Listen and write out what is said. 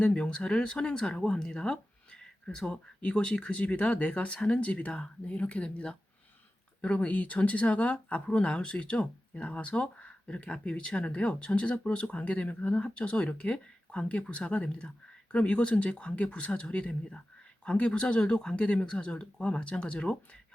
명사를 선행사라고 합니다. 그래서 이것이 그 집이다, 내가 사는 집이다. 네, 이렇게 됩니다. 여러분, 이 전치사가 앞으로 나올 수 있죠? 나와서 이렇게 앞에 위치하는데요. 전치사 플러스 관계대명사는 합쳐서 이렇게 관계부사가 됩니다. 그럼 이것은 이제 관계부사절이 됩니다. 관계부사절도 관계대명사절과 마찬가지로.